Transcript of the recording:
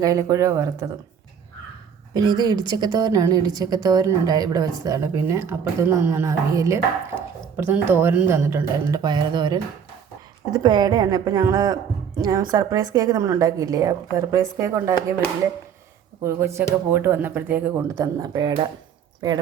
കൈലക്കൊഴുവ വറുത്തതും. പിന്നെ ഇത് ഇടിച്ചക്കത്തോരനാണ്. ഇടിച്ചക്കത്തോരൻ ഉണ്ടായി ഇവിടെ വെച്ചതാണ്. പിന്നെ അപ്പുറത്തുനിന്ന് തന്നതാണ് അവിയൽ. അപ്പുറത്തുനിന്ന് തോരൻ തന്നിട്ടുണ്ടായിരുന്നു, പയർ തോരൻ. ഇത് പേടയാണ്. ഇപ്പം ഞങ്ങൾ സർപ്രൈസ് കേക്ക് നമ്മൾ ഉണ്ടാക്കിയില്ലേ, ആ സർപ്രൈസ് കേക്ക് ഉണ്ടാക്കിയ വീട്ടിൽ കൊച്ചൊക്കെ പോയിട്ട് വന്നപ്പോഴത്തേക്ക് കൊണ്ട് തന്ന പേട.